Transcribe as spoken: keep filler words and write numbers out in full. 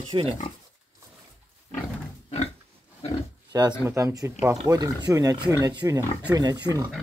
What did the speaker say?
Чуня. Сейчас мы там чуть походим. Чуня, чуня, чуня, чуня, чуня.